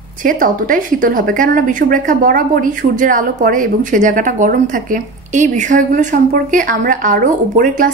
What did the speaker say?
সে ততটাই শীতল হবে, কেননা বিষুবরেখা বরাবরই সূর্যের আলো পড়ে এবং সে জায়গাটা গরম থাকে। এই বিষয়গুলো সম্পর্কে আমরা আরো উপরের ক্লাস।